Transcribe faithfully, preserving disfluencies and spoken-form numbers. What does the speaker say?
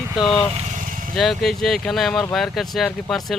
তো যাই হোক, এই যে এখানে আমার ভাইয়ের কাছে আর কি পার্সেল।